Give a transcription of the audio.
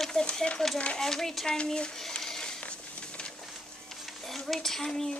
The pickle jar every time you